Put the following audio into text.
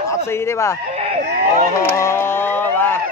អត់ស៊ីទេបាទអូហូបាទ។